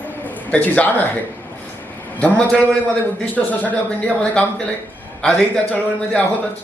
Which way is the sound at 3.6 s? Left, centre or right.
Centre.